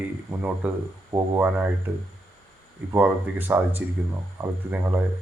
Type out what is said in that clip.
മുന്നോട്ട് പോകുവാനായിട്ട് ഇപ്പോൾ ആ വ്യക്തിക്ക് സാധിച്ചിരിക്കുന്നു. ആ വ്യക്തി നിങ്ങളെ.